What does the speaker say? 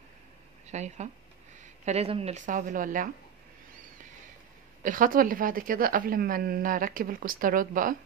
شايفة؟ فلازم نلسعه بالولاعة. الخطوة اللي بعد كده قبل ما نركب الكوسترات بقى.